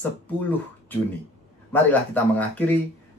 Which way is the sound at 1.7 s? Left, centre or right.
Centre.